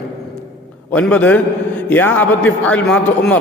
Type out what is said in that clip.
9, യാ അബത്തി ഫഅൽ മാ തുഅ്മർ.